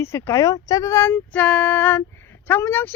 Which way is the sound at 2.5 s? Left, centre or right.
Left.